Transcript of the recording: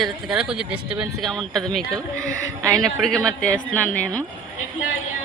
జరుగుతుంది కదా, కొంచెం డిస్టర్బెన్స్గా ఉంటుంది మీకు. అయినప్పటికీ మరి తీస్తున్నాను నేను.